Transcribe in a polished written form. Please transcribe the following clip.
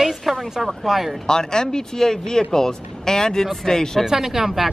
Face coverings are required. On MBTA vehicles and in stations. Well, technically I'm back.